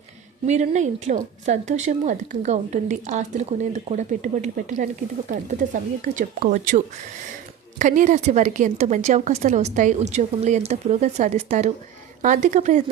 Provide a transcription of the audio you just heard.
మీరున్న ఇంట్లో సంతోషము అధికంగా ఉంటుంది. ఆస్తులు కొనేందుకు కూడా పెట్టుబడులు పెట్టడానికి ఇది ఒక అద్భుత సమయంగా చెప్పుకోవచ్చు. కన్యరాశి వారికి ఎంతో మంచి అవకాశాలు వస్తాయి. ఉద్యోగంలో ఎంతో పురోగతి సాధిస్తారు. ఆర్థిక ప్రయత్నం.